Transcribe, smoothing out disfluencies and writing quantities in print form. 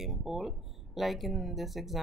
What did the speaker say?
Same pole, like in this example.